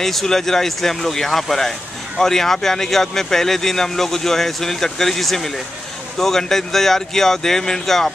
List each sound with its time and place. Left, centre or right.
0.0 s speech: centre